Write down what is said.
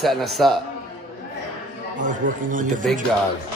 Setting us up. I was working on with the big dog.